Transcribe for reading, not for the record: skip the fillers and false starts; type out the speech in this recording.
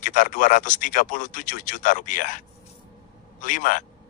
Sekitar 237 juta rupiah. 5.